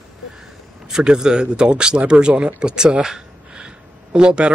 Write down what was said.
Forgive the dog slabbers on it, but a lot better.